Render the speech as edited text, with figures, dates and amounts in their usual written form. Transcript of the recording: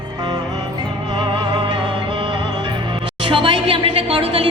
সবাইকে আমরা একটা করতালি।